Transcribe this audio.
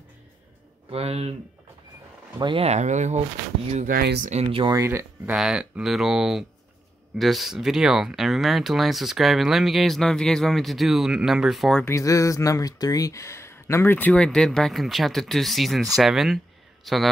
But yeah, I really hope you guys enjoyed this video. And remember to like, subscribe, and let me guys know if you guys want me to do number 4, because this is number 3. Number 2 I did back in chapter 2, season 7. So that